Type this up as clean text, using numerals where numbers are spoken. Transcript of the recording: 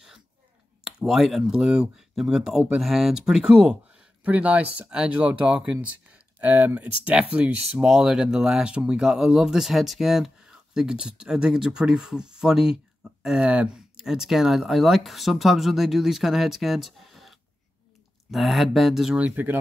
White and blue. Then we got the open hands. Pretty cool. Pretty nice Angelo Dawkins. It's definitely smaller than the last one we got. I love this head scan. I think it's a pretty funny head scan. I like sometimes when they do these kind of head scans. The headband doesn't really pick it up.